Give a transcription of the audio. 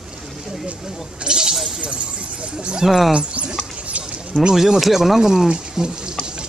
ណាមនុស្សយើងមកធ្លាក់ប៉ុណ្ណឹងកុំ។